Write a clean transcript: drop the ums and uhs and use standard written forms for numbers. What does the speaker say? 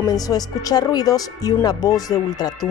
Comenzó a escuchar ruidos y una voz de ultratumba.